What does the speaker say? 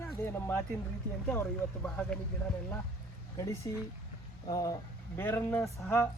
ಅದೇ ನಮ್ಮ ಮಾತಿನ ರೀತಿಯಂತೆ ಅವರು ಇವತ್ತು ಮಹಾಗನಿ ಗಿಡನೆಲ್ಲ ಕಡಿಸಿ ಬೇರನ್ನು ಸಹ.